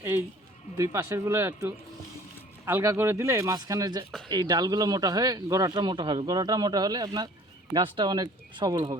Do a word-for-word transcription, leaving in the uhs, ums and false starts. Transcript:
এই দুই পাশেরগুলো একটু আলগা করে দিলে মাঝখানে যে এই ডালগুলো মোটা হয়ে গোড়াটা মোটা হবে। গোড়াটা মোটা হলে আপনার গাছটা অনেক সবল হবে।